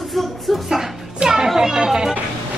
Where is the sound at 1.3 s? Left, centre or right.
Centre.